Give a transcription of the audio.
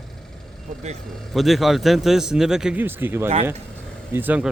Podychu. Podych, ale ten to jest nywek egipski chyba, Tak. nie? I co on